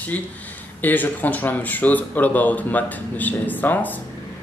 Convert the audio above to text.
Et je prends toujours la même chose, All About Matte de chez Essence.